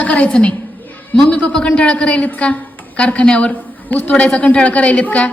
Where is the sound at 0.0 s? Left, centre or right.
Left.